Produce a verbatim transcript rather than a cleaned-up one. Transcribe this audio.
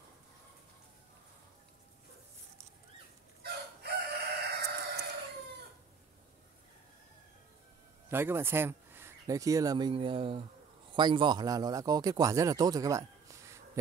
Đấy các bạn xem. Đấy kia là mình khoanh vỏ là nó đã có kết quả rất là tốt rồi các bạn.